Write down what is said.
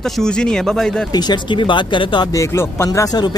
तो शूज ही नहीं है बाबा इधर। टी शर्ट्स की भी बात करें तो आप देख लो 1500 रुपए।